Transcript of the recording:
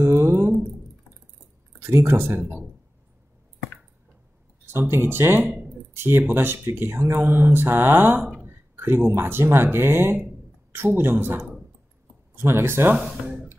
Drink라고 써야 된다고. Something 있지? 뒤에 보다시피 이렇게 형용사, 그리고 마지막에 to 부정사. 무슨 말인지 알겠어요?